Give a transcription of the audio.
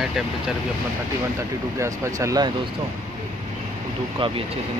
Temperature भी अपना 31-32 के आसपास चल रहा है दोस्तों। धूप काफ़ी अच्छे से।